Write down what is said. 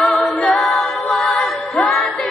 Know what I